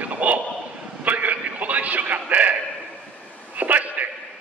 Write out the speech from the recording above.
けども、とにかくこの1週間で果たして。